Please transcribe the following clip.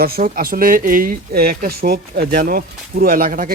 দর্শক, আসলে এই একটা শোক যেন পুরো এলাকাটাকে।